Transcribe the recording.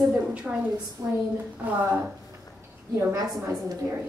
Said that we're trying to explain, maximizing the variance.